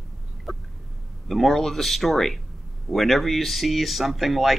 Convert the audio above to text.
The moral of the story, whenever you see something like